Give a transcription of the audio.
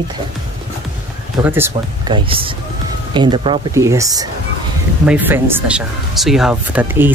Look at this one, guys. And the property is may fence na siya. So you have that.